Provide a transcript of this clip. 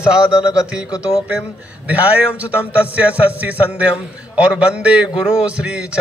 साधन गति कुतोपिम ध्यायम सुतम तस्य सस्सी संध्यम और वंदे गुरु श्री।